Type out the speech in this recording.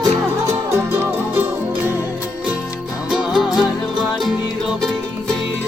আমার মাটির।